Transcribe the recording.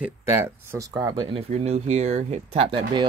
Hit that subscribe button if you're new here. Tap that bell.